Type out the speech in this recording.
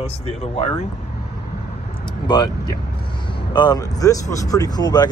Most of the other wiring, but yeah. This was pretty cool back